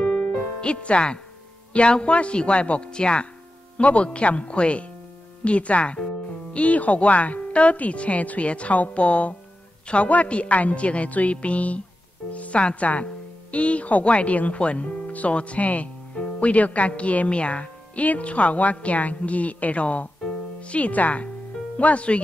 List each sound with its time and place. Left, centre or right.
0.0 s music: centre
1.7 s speech: left
20.2 s music: left
21.7 s speech: left